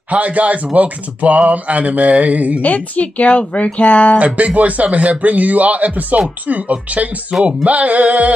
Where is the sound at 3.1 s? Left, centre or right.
Left.